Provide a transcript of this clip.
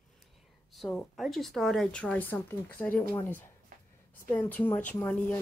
So I just thought I'd try something because I didn't want to spend too much money.